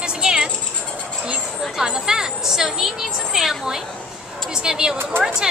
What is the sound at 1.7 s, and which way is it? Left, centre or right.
Speech, centre.